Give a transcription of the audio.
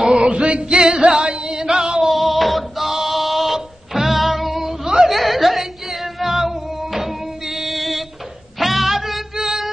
새끼 사이 나온다. 행석의 새끼 나오는디.